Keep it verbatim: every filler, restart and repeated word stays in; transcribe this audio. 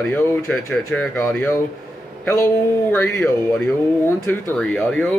Audio, check, check, check, audio. Hello, radio, audio, one, two, three, audio.